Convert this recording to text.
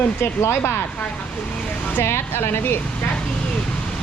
700 บาท ใช่ครับชุดนี้เลยครับ แจ๊สอะไรนะพี่ แจ๊สดี